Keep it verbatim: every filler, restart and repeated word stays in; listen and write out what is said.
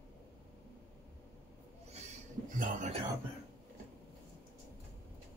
Oh my God, man.